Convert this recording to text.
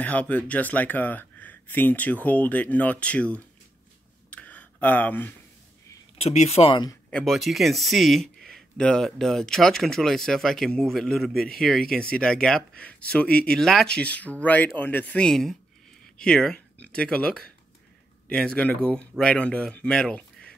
Help it just like a thing to hold it, not to be firm. But you can see the charge controller itself, I can move it a little bit here. You can see that gap. So it latches right on the thing here. Take a look. Then it's gonna go right on the metal.